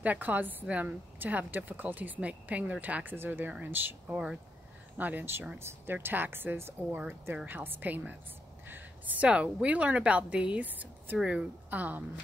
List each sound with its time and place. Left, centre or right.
0.0 s a woman's voice: right